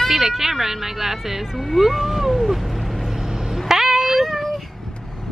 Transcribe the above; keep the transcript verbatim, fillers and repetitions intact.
See the camera in my glasses. Woo! Hey!